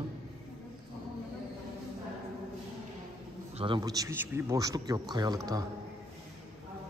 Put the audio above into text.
Zaten bu hiçbir boşluk yok kayalıkta.